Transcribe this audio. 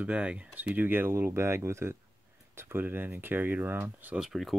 The bag. So you do get a little bag with it to put it in and carry it around. So that's pretty cool.